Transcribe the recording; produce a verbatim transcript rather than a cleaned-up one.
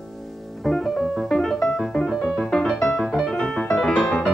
(no speech)